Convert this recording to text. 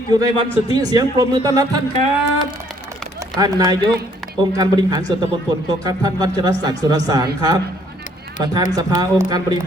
อยู่ในวันสุทธิเสียงปรบมือต้อนรับท่านครับ ท่านนายกองค์การบริหารส่วนตำบลพลโคกครับท่านวัชรศักดิ์สุรสารครับ ประธานสภาองค์การบริหาร